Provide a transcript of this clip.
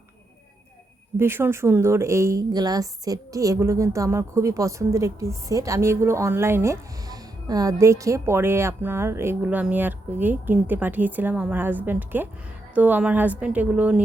ভীষণ সুন্দর এই গ্লাস সেটটি। এগুলো কিন্তু আমার খুবই পছন্দের একটি সেট। আমি এগুলো অনলাইনে দেখে পরে আপনার এগুলো আমি আর কি কিনতে পাঠিয়েছিলাম আমার হাজব্যান্ডকে। তো আমার হাজব্যান্ড এগুলো।